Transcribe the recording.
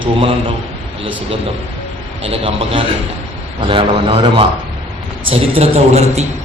തൂമണുണ്ടാവും, നല്ല സുഗന്ധം, അതിന്റെ കമ്പക്കാരനല്ല. മലയാള മനോരമ ചരിത്രത്തെ ഉണർത്തി.